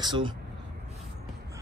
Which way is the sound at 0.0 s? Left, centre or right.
Centre.